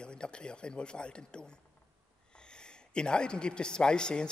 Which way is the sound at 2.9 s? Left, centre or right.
Centre.